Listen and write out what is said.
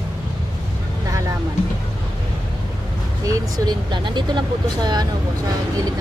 Na halaman. Insulin plant. Nandito lang po to sa ano ko, sa gilid.